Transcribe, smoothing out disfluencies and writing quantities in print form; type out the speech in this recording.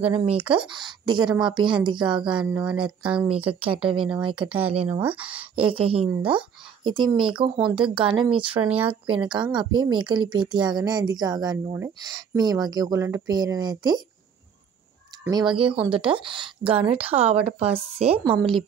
මේක දිගටම අපි හැඳි ගා ගන්නවා, නැත්නම් මේක කැට වෙනවා, එකට ඇලෙනවා. ඒක හින්දා ඉතින් මේක හොඳ ඝන මිශ්‍රණයක් වෙනකන් අපි මේක ලිපේ තියාගෙන ඇඳි ගා ගන්න ඕනේ. මේ වගේ ඔයගොල්ලන්ට පේනවා ඇති. මේ වගේ හොඳට ඝනට ආවට පස්සේ මම.